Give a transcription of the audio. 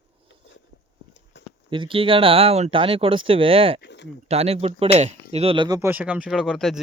ಇದಕ್ಕೀಗಣ ಒಂದು tonic ಕೊಡಿಸ್ತೀವಿ, tonic ಬಿಟ್ಬಿಡಿ. ಇದು ಲಘು ಪೋಷಕಾಂಶಗಳ ಕೊರತೆ.